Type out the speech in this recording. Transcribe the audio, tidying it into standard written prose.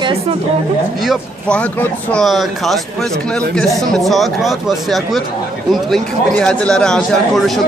Gegessen und getrunken? Ich habe vorher gerade so ein Kaspressknödel gegessen mit Sauerkraut, war sehr gut. Und trinken bin ich heute leider antialkoholisch.